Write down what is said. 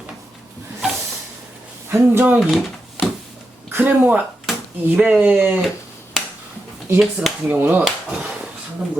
한정 크레모아 200 EX 같은 경우는 상당히.